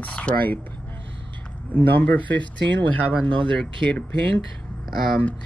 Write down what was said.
Stripe. Number 15, we have another Kid Pink.